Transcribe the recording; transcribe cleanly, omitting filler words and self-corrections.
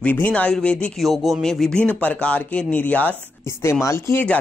विभिन्न आयुर्वेदिक योगों में विभिन्न प्रकार के निर्यास इस्तेमाल किए जाते।